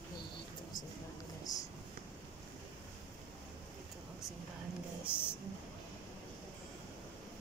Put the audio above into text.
Ito ang simbahan, guys. Ito ang simbahan, guys.